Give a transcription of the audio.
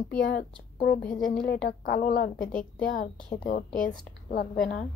পেঁয়াজ পুরো ভেজে নিলে এটা কালো লাগবে দেখতে, আর খেতেও টেস্ট লাগবে না।